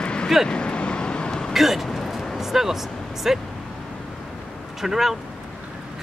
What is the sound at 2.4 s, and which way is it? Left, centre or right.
Speech, centre.